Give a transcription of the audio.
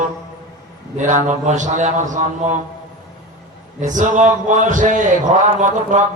92 সালে আমার জন্ম। যুবক বয়সে ঘোড়ার মতো টক।